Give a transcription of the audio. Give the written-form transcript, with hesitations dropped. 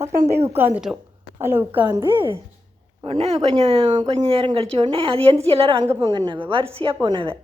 அப்புறம் போய் உட்காந்துட்டோம். அதில் உட்காந்து உடனே கொஞ்சம் கொஞ்சம் நேரம் கழிச்ச உடனே அது எந்திரிச்சு எல்லோரும் அங்கே போங்கன்னாவ. வரிசையாக போனாவ.